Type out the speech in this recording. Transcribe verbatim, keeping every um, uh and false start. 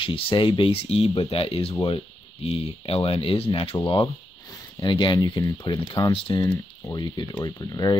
Say base e, but that is what the ln is, natural log. And again, you can put in the constant, or you could or you put in a variable.